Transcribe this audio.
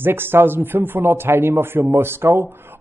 6.500 Teilnehmer für Moskau.